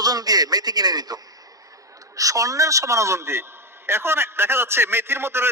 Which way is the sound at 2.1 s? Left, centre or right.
Right.